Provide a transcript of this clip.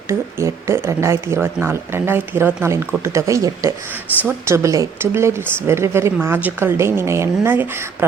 8 8 2024, 2024இன் கூட்டுத்தொகை 8. So 888 888, it's very very magical day. நீங்கள் என்ன